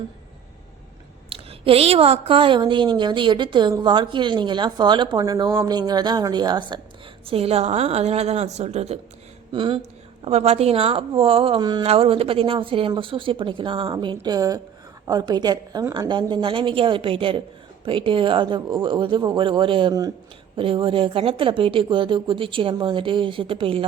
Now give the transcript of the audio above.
இறைவாக்கா வந்து நீங்கள் வந்து எடுத்து உங்கள் வாழ்க்கையில் நீங்கள்லாம் ஃபாலோ பண்ணணும் அப்படிங்கிறது தான் என்னுடைய ஆசை, சரிங்களா? அதனால தான் நான் சொல்கிறது. அப்புறம் பார்த்தீங்கன்னா அப்போது அவர் வந்து பார்த்திங்கன்னா, சரி நம்ம சூசைட் பண்ணிக்கலாம் அப்படின்ட்டு அவர் போயிட்டார். அந்த அந்த நிலைமைக்கே அவர் போயிட்டார். போயிட்டு அது ஒரு ஒரு ஒரு ஒரு ஒரு கிணத்துல போயிட்டு குதித்து நம்ம வந்துட்டு செத்து போயிடலாம்.